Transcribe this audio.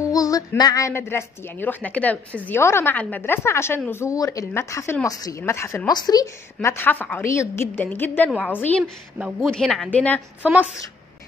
مع مدرستي، يعني رحنا كده في زيارة مع المدرسة عشان نزور المتحف المصري. المتحف المصري متحف عريق جدا جدا وعظيم، موجود هنا عندنا في مصر.